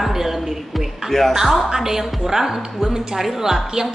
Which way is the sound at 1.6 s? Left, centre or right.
Centre.